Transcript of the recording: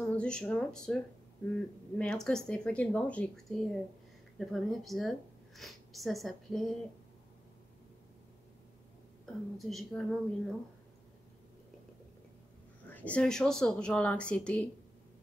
Oh mon Dieu, je suis vraiment plus sûre. Mais en tout cas, c'était fucking bon. J'ai écouté le premier épisode. Puis ça s'appelait. Oh mon Dieu, j'ai quand même oublié le nom. C'est un show sur genre l'anxiété.